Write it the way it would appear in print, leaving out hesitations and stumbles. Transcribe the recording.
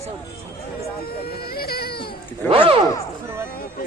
Wow.